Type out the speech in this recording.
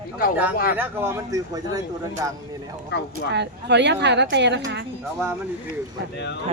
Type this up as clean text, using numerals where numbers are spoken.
ดังเลยนะก็ว่ามันถือข่อยจะได้ตัวดังๆนี่แล้ว ขออนุญาตถ่ายนาแตนะคะ แล้วว่ามันถือไปแล้ว